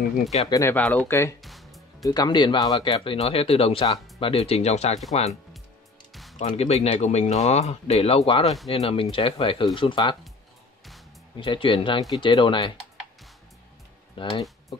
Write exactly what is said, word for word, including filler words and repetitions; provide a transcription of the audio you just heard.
Kẹp cái này vào là ok. Cứ cắm điện vào và kẹp thì nó sẽ tự động sạc và điều chỉnh dòng sạc cho các bạn. Còn cái bình này của mình nó để lâu quá rồi nên là mình sẽ phải khử sunfat. Mình sẽ chuyển sang cái chế độ này. Đấy. Ok.